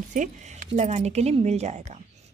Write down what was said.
से लगाने के लिए मिल जाएगा।